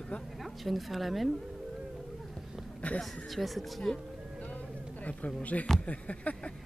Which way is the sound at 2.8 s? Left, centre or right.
Left.